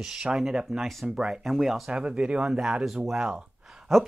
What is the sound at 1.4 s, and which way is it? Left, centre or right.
Speech, centre.